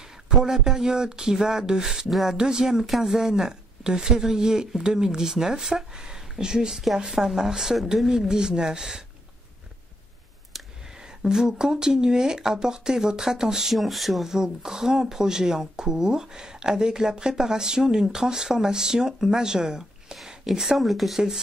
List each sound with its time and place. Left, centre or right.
0.4 s speech: centre
8.3 s speech: centre
11.2 s speech: centre
13.7 s speech: centre
14.2 s speech: centre